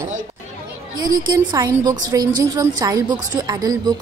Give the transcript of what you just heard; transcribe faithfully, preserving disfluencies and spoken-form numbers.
Here you can find books ranging from child books to adult books.